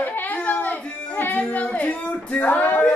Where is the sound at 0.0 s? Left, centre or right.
Left.